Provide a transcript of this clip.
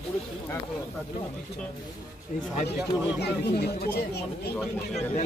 করেছি, তার জন্য কিছুটা।